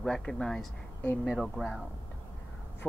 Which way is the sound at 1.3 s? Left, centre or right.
Centre.